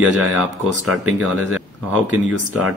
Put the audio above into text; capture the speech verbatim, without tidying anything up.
जाए आपको स्टार्टिंग के हवाले से, how can you start?